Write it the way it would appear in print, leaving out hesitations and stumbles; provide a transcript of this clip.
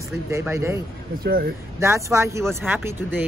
Sleep day by day. That's right. That's why he was happy today.